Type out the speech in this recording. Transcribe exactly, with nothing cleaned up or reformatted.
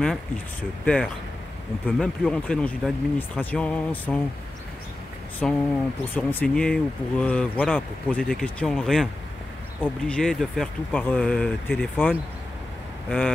Il se perd. On peut même plus rentrer dans une administration sans, sans pour se renseigner ou pour, euh, voilà, pour poser des questions, rien. Obligé de faire tout par euh, téléphone. Euh,